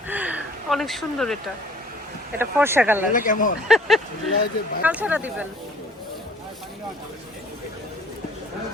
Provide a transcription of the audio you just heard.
অনেক সুন্দর এটা। এটা ফর্সা কালার। কেমন? কালছাড়া দিবেন।